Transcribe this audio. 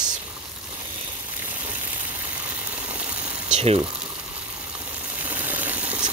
Two. It's